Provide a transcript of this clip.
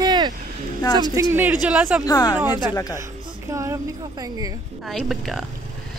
Something Nirjala something. हाँ, निर्जला का। यार हम नहीं खा पाएंगे। हाय बग्गा।